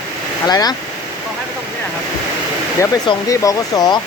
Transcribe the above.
อะไรนะ ต้องให้ไปส่งที่ไหนครับ เดี๋ยวไปส่งที่บขส.